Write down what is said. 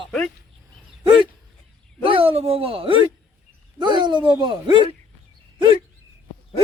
Dayal Baba, Dayal Baba.